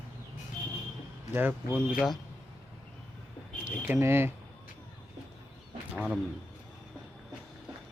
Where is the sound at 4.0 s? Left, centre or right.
Right.